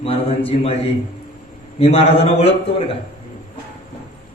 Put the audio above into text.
महाराजांची माझी, मी महाराजांना ओळखतो बरं का.